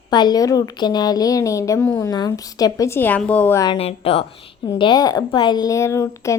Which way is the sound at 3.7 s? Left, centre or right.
Left.